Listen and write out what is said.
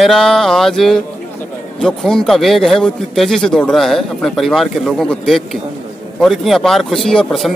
मेरा आज जो खून का वेग है वो इतनी तेजी से दौड़ रहा है अपने परिवार के लोगों को देख के, और इतनी अपार खुशी और प्रसन्न।